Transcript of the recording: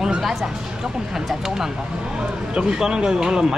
오늘 까자. 조금 담자, 조그만 거. 조금 까는 거 하려면.